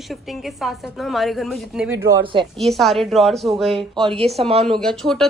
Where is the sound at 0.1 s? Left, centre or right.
Centre.